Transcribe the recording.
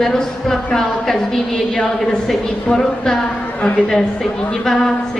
Nerozplakal, každý věděl, kde sedí porota a kde sedí diváci.